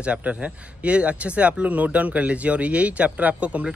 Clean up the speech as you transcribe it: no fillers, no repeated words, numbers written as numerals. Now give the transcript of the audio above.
Chapter है। ये अच्छे से आप लोग नोट डाउन कर लीजिए और यही चैप्टर आपको कंप्लीट।